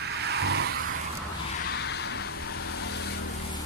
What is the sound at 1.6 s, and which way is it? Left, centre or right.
Vehicle, left.